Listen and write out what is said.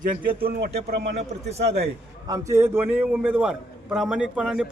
जनतेतून मोठ्या प्रमाणात प्रतिसाद आहे. आमचे हे दोन्ही उमेदवार प्रामाणिकपणाने.